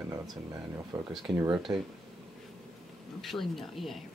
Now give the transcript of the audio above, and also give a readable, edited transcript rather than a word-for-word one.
I know it's in manual focus. Can you rotate? Actually, no. Yeah.